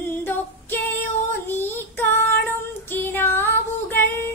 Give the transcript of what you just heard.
എന്തൊക്കെയോ നീ കാണും കിനാവുകൾ.